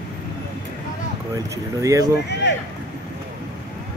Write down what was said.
Con el chileno Diego.